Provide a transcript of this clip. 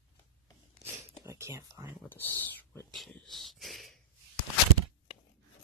I can't find where the switch is.